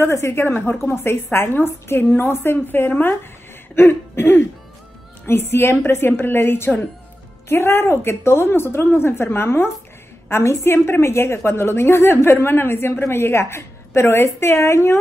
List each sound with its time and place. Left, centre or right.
0.0 s a woman's voice: left